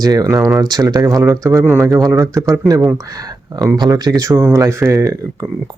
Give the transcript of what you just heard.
যে না ওনার ছেলেটাকে ভালো রাখতে পারবেন, ওনাকেও ভালো রাখতে পারবেন এবং ভালো একটা কিছু লাইফে।